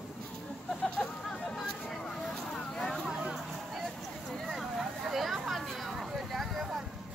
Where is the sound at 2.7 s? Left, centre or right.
Centre.